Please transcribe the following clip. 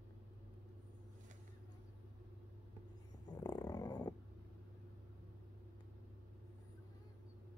(no speech)